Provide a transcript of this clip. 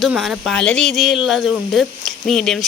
അങ്ങനെ പല രീതിയിലുള്ളതുണ്ട്. മീഡിയം.